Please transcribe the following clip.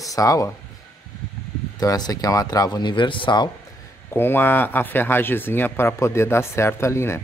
Ó. Então essa aqui é uma trava universal com a ferragemzinha para poder dar certo ali, né?